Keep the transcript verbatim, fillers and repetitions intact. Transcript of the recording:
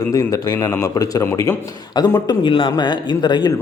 இந்த ட்ரெயினை நம்ம பிடிச்சிட முடியும். அது மட்டும் இல்லாமல் இந்த ரயில்.